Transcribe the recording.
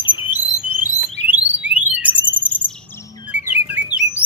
(no speech)